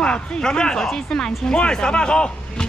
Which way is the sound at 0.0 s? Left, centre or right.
Centre.